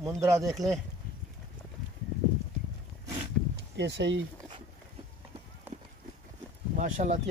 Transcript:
मुंदरा देख लें, ये सही माशाल्लाह।